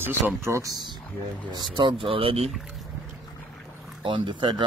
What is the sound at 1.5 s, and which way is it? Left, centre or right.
Speech, right.